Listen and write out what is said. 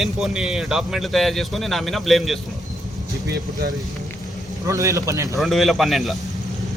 కొన్ని డాక్యుమెంట్లు తయారు చేసుకొని నా మీద బ్లేమ్ చేస్తున్నారు. జీపీ ఎప్పుడు తయారు చేసినారు? 2012. 2012లో.